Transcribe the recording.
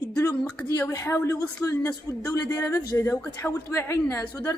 يدوا لهم النقدية ويحاولوا يوصلوا للناس، والدولة دايرة ما في جهدها وكتحاول توعي الناس ودارت.